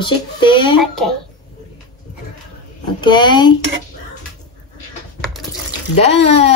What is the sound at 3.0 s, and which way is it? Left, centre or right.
Speech, centre.